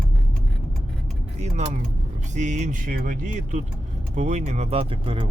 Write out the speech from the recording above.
І нам всі інші водії тут повинні надати перевагу.